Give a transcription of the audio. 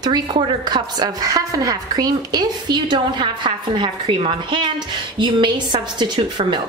3/4 cups of half and half cream. If you don't have half and half cream on hand, you may substitute for milk.